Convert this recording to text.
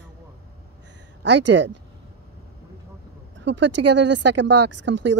I did. Who put together the second box completely?